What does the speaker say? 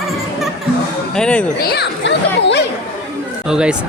അതിനായിരുന്നു. ഓ guys.